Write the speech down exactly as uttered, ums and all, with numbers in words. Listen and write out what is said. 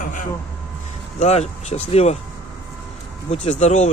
Да, счастливо. Будьте здоровы.